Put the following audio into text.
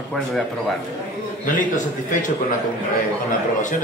Acuerdo de aprobarlo. Nolito, satisfecho con la aprobación.